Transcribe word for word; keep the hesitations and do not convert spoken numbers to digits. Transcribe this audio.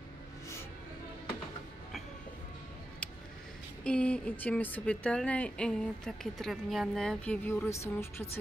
I idziemy sobie dalej. Takie drewniane wiewióry są już.